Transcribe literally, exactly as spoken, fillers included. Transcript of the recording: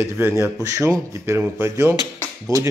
Я тебя не отпущу. Теперь мы пойдем. Будешь.